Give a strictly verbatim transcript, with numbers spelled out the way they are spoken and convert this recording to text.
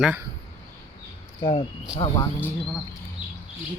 นะ ก็ถ้าวางตรงนี้ใช่ไหมล่ะ